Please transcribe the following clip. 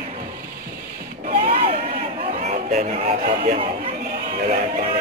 After ng ASAP yan, oh. Wala pa.